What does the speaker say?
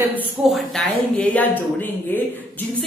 उसको हटाएंगे या जोड़ेंगे जिनसे।